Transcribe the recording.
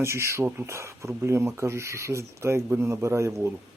Значить, що тут проблема? Кажуть, що щось так якби не набирає воду.